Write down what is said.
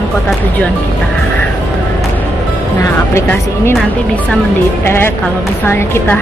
Kota tujuan kita. Nah, aplikasi ini nanti bisa mendetek kalau misalnya kita